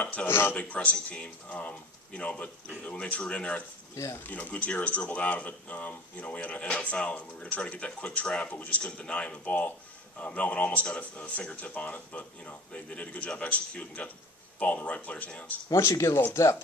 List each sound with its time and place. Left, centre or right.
0.0 s speech: left
0.3 s speech: left
0.6 s speech: left
3.9 s speech: left
4.3 s speech: left
15.7 s speech: left
16.3 s speech: left